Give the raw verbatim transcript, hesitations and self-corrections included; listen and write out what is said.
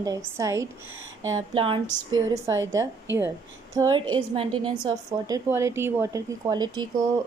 Dioxide. Plants purify the air. Third is maintenance of water quality. Water की quality को।